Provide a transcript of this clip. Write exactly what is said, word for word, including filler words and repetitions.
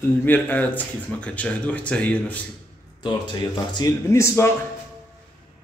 المرآة كيف ما كتشاهدوا حتى هي نفس الدور، حتى هي tactile. بالنسبة.